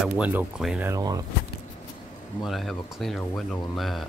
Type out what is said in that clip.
Window clean. I don't want to. I want to have a cleaner window than that.